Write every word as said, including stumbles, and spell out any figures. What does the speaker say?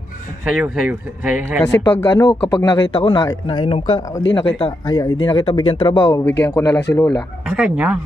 Sa'yo, sa'yo, sa'yo, sa'yo. Kasi pag ano, kapag nakita ko na nainom ka, di na kita, ay, di na kita bigyan trabaho, bigyan ko na lang si Lola. Sa kanya.